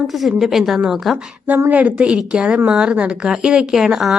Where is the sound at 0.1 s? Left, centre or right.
Centre.